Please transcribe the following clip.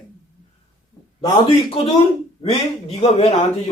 나도 있거든? 왜 네가 왜 나한테